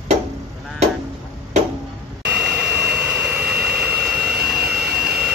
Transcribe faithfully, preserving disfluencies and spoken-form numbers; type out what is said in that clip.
Pelan.